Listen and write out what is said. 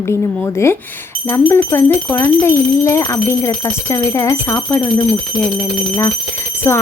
அப்படின்னும் போது நம்மளுக்கு வந்து குழந்தை இல்லை அப்படிங்கிற கஷ்டம் விட சாப்பாடு வந்து முக்கியம் இல்லை இல்லைங்களா? ஸோ.